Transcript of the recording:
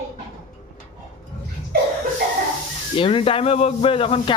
এমনি টাইমে বকবে যখন।